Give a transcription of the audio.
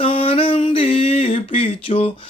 ആനന്ദിപ്പിച്ചു.